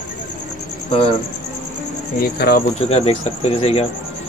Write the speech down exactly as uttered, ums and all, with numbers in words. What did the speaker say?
पर ये ख़राब हो चुका है, देख सकते हो जैसे कि आप।